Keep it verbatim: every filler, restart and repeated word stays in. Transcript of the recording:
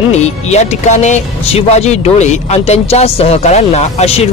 यांनी या ठिकाणी शिवाजी डोळे आणि त्यांच्या सहकाऱ्यांना आशीर्वाद.